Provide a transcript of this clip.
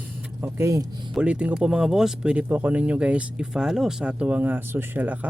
Okay, ulitin ko po mga boss, pwede po ako ninyo guys i-follow sa ato nga social account.